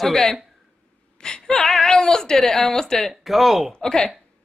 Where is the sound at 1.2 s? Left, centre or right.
Centre.